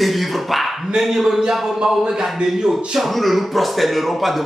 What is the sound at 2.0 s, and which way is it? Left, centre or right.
Speech, centre.